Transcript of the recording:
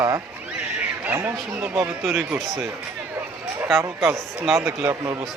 এমন সুন্দরভাবে তৈরি করছে, কারো কাজ না দেখলে আপনার বুঝতে।